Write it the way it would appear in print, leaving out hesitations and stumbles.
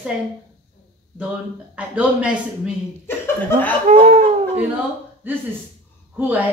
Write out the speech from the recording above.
Don't mess with me. You know, this is who I